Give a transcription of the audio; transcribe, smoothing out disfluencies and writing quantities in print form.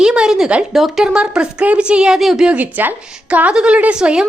ഈ മരുന്നുകൾ ഡോക്ടർമാർ പ്രിസ്ക്രൈബ് ചെയ്യാതെ ഉപയോഗിച്ചാൽ കാതുകളുടെ സ്വയം